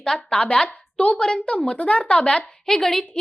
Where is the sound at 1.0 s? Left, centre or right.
Left.